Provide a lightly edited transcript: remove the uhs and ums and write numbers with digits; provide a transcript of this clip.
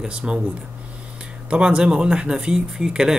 موجودة. طبعا زي ما قلنا إحنا في كلام.